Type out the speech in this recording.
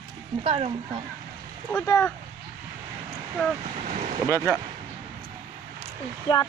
Buka dong, buka. Udah. Nah. Coba lihat, Kak. Lihat.